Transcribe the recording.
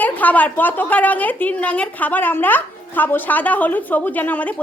খাবার, পতাকা রঙের তিন রঙের খাবার আমরা খাবো, সাদা, হলুদ, সবুজ যেন আমাদের।